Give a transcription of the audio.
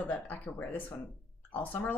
That I could wear this one all summer.